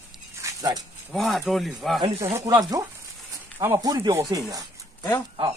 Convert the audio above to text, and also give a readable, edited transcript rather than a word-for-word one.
જાય. વાહ ઢોલી વાહ. અને હરખું રાખજો, આમાં પૂરી દેવો છે અહીંયા. હે? હા.